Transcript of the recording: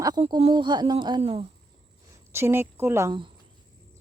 Akong kumuha ng ano, chinek ko lang.